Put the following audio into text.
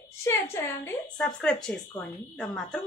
Share చేయండి, subscribe చేసుకోండి మాత్రం.